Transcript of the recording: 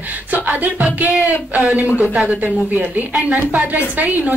So ಅದ್ರ ಬಗ್ಗೆ ನಿಮ್ಗೆ ಗೊತ್ತಾಗುತ್ತೆ ಮೂವಿಯಲ್ಲಿ. ಅಂಡ್ ನನ್ನ ಪಾತ್ರ it's very.